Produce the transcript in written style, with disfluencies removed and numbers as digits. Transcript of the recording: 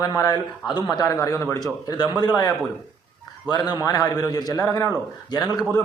കാമുകന്മാരായാലും അതും മറ്റാരെങ്കിലും അറിയുമെന്ന് പേടിച്ചോ, ഇത് ദമ്പതികളായാൽ പോലും വേറെ എന്തെങ്കിലും മാനഹാനി വരും വിചാരിച്ചു എല്ലാവരും അങ്ങനെയാണല്ലോ. ജനങ്ങൾക്ക് പൊതുവെ.